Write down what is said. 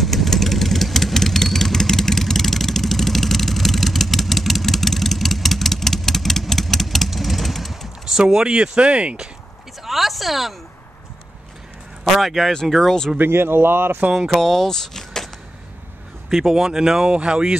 So what do you think? It's awesome! All right, guys and girls, we've been getting a lot of phone calls. People wanting to know how easy